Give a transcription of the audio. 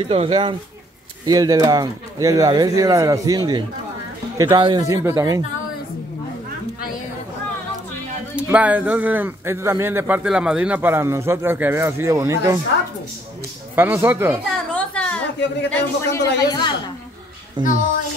O sea, y el de la Bessie era de la Cindy, que estaba bien simple también. Va, entonces, esto también de parte de la madrina para nosotros, que vea así de bonito. Para nosotros. Esta rosa No, que yo creí que estaba enfocando la Jessica. No.